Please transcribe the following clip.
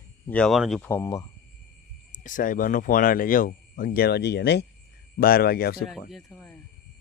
જવાનું છું ફોર્મમાં. સાહેબાનો ફોન આવે એટલે જવું. 11 વાગી ગયા નહીં, 12 વાગે આવશે ફોન.